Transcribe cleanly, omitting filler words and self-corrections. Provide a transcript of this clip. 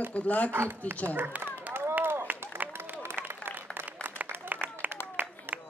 Kodlaki Ptičar.